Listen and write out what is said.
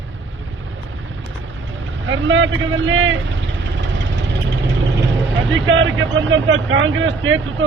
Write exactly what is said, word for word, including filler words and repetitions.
ಕರ್ನಾಟಕದಲ್ಲಿ ಅಧಿಕಾರಕ್ಕೆ ಬಂದಂತ ಕಾಂಗ್ರೆಸ್ ನೇತೃತ್ವ.